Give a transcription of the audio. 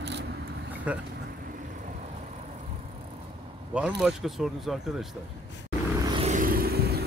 Var mı başka sorunuz arkadaşlar?